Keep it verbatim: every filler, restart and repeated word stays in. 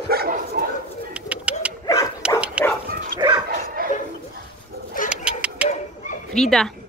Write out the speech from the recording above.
Фрида.